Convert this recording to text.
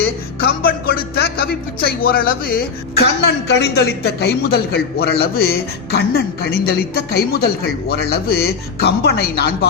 கம்பன் கொடுத்த கவிப்பிச்சை ஓரளவு, கண்ணன் கணிந்தளித்த கைமுதல்கள் ஓரளவு, கண்ணன் கணிந்தளித்த கைமுதல்கள் ஓரளவு, கம்பனை நான்.